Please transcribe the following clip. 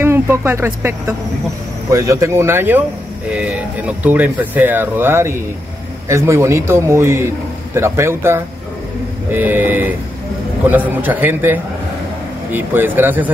Un poco al respecto. Pues yo tengo un año, en octubre empecé a rodar y es muy bonito, muy terapeuta, conoces mucha gente y pues gracias a